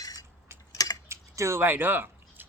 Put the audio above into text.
จื่อไว้เด้อ